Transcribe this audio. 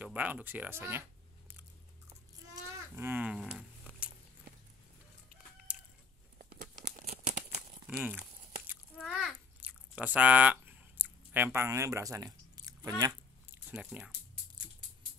Coba untuk si rasanya. Rasa ayam panggangnya berasa nih, renyah snacknya.